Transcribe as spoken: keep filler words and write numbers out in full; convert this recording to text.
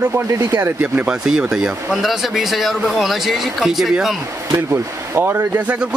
Quantity क्या रहती है अपने पास, ये बताइए आप। पंद्रह से बीस हजार रुपये का होना चाहिए जी कम से ठीक है भैया, कम। बिल्कुल। और जैसा अगर